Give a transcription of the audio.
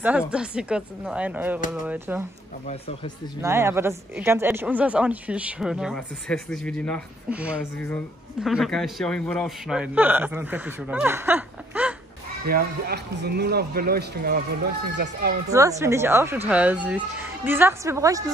Das hier kostet nur 1 Euro, Leute. Aber ist auch hässlich wie die Nacht. Nein, aber das, ganz ehrlich, unser ist auch nicht viel schöner. Ja, aber es ist hässlich wie die Nacht. Guck mal, das ist wie so ein, da kann ich hier auch irgendwo rausschneiden. Das ist so ein Teppich oder so. Ja, wir achten so null auf Beleuchtung, aber Beleuchtung ist das A und O. Sowas finde ich auch total süß. Die sagt, wir bräuchten